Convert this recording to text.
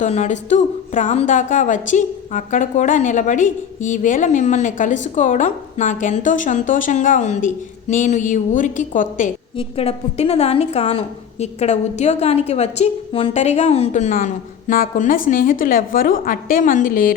నడుస్తూ ట్రామ్ దాకా వచ్చి అక్కడ కూడా నిలబడి ఈవేళ మిమ్మల్ని కలుసుకోవడం నాకెంతో సంతోషంగా ఉంది. నేను ఈ ఊరికి కొత్తే. ఇక్కడ పుట్టినదాన్ని కాను. ఇక్కడ ఉద్యోగానికి వచ్చి ఒంటరిగా ఉంటున్నాను. నాకున్న స్నేహితులెవ్వరూ అట్టేమంది లేరు.